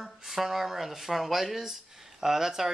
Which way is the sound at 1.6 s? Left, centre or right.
Centre.